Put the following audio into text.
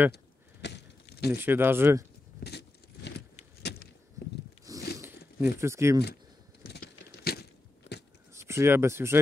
Niech się darzy. Niech wszystkim sprzyja bezpieczeństwo.